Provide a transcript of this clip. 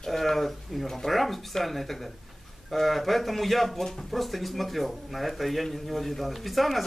У него там программа специальная и так далее. Поэтому я вот просто не смотрел на это, я не владею данными. Специально.